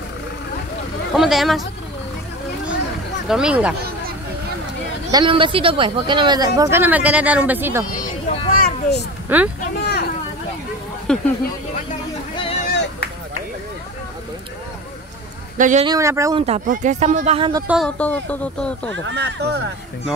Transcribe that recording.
¿Cómo te llamas? Dominga. Dame un besito, pues. ¿Por qué no me querés dar un besito? ¿Mm? Yo tengo una pregunta. ¿Por qué estamos bajando todo, todo, todo, todo, todo? No.